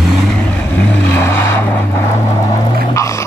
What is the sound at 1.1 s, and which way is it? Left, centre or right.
Vehicle, left.